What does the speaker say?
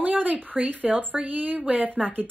Only are they pre-filled for you with macadamia